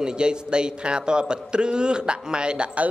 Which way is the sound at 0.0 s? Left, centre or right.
Right.